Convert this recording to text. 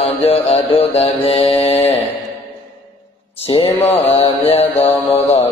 ကျိုး အထူးသဖြင့် ချီးမွမ်းအပ်မြတ်တော်မူသော